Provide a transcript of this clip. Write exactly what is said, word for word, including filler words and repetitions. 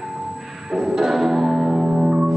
(no speech)